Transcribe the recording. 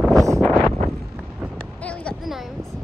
And we got the gnomes.